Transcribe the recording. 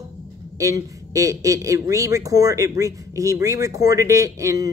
And he re-recorded it in.